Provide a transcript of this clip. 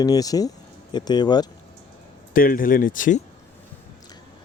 নিয়েছি, এতে এবার তেল ঢেলে নিচ্ছি।